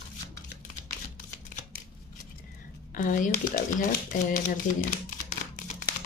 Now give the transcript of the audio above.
Ayo kita lihat energinya.